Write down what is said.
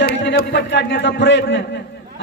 रीतीने पट काढण्याचा प्रयत्न.